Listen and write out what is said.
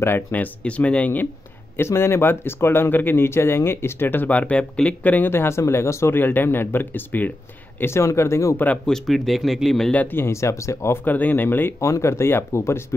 Brightness, इसमें जाएंगे। इसमें जाने के बाद स्क्रॉल डाउन करके नीचे आ जाएंगे, स्टेटस बार पे आप क्लिक करेंगे तो यहाँ से मिलेगा show real time network speed, इसे ऑन कर देंगे। ऊपर आपको स्पीड देखने के लिए मिल जाती है, यहीं से आप इसे ऑफ कर देंगे, नहीं मिलेगी, ऑन करते ही आपको ऊपर स्पीड।